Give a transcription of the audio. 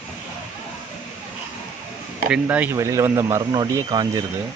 பிரிண்டாகி வெளியில் வந்த மறுநொடியே காஞ்சிருது.